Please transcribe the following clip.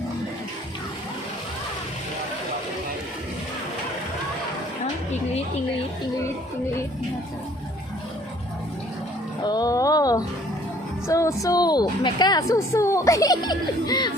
English English English English โอ้ สู้สู้แม่ก้าสู้สู้